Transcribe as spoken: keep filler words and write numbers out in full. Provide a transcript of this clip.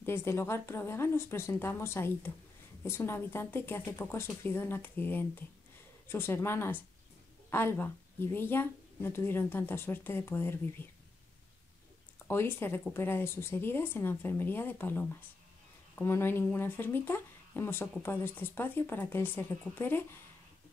Desde el Hogar Provegan os presentamos a Ito. Es un habitante que hace poco ha sufrido un accidente. Sus hermanas Alba y Bella no tuvieron tanta suerte de poder vivir. Hoy se recupera de sus heridas en la enfermería de Palomas. Como no hay ninguna enfermita, hemos ocupado este espacio para que él se recupere.